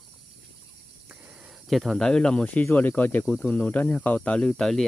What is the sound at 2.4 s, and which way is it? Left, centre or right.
Speech, left.